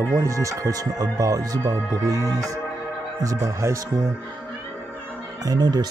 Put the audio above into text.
What is this cartoon about? Is it about bullies? Is it about high school? I know there's